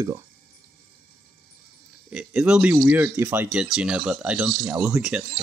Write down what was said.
Go. It will be weird if I get Jinhao, but I don't think I will get her.